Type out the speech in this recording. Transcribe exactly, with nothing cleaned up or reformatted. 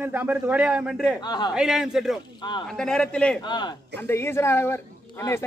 அமர்ந்து உரையாயம் என்று கைலாயம் சென்றோம். அந்த நேரத்திலே அந்த ஈஸ்வரர் என்னை.